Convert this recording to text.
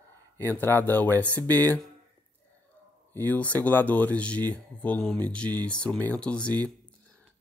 Entrada USB e os reguladores de volume de instrumentos e